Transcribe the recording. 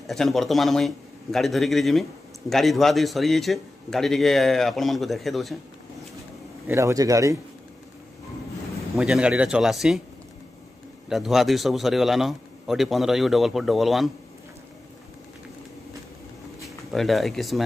ଏଛେନ୍ ବର୍ତ୍ତମାନ ମୁଇଁ ଗାଡ଼ି ଧରିକିରି ଯିମି। ଗାଡ଼ି ଧୁଆ ଧୁଇ ସରିଯାଇଛେ, ଗାଡ଼ି ଟିକେ ଆପଣମାନଙ୍କୁ ଦେଖେଇ ଦଉଛେ। ଏଇଟା ହଉଛେ ଗାଡ଼ି, ମୁଇଁ ଯେନ୍ ଗାଡ଼ିଟା ଚଲାସି। ଏଇଟା ଧୁଆ ଧୁଇ ସବୁ ସରିଗଲାନ, OD 15 U 4411। ତ ଏଇଟା 21 ମେ।